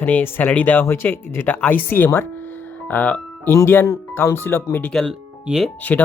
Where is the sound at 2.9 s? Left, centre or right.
Left.